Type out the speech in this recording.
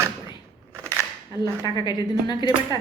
আল্লাহ টাকা কেটে দিন না কিরে বেটা।